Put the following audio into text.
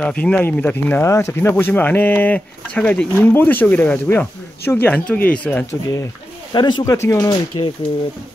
자, 빅락입니다. 빅락. 자, 빅락 보시면 안에 차가 이제 인보드 쇼크라 가지고요. 쇼크가 안쪽에 있어요. 안쪽에. 다른 쇼크 같은 경우는 이렇게 그